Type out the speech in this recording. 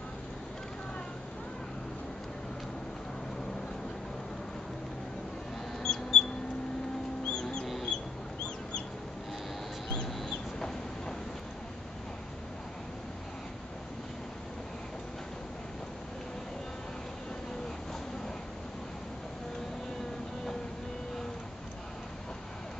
(no speech)